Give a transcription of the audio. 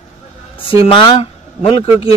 सीमा मुल्क की।